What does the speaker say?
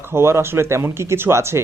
হওয়ার আসলে তেমন কি কিছু আছে?